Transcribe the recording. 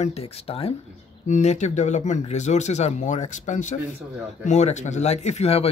Takes time. Native development resources are more expensive. Expensive, yeah, okay. More expensive. Like if you have a